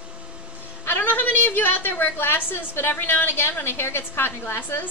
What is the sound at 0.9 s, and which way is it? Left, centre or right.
A woman's voice, left.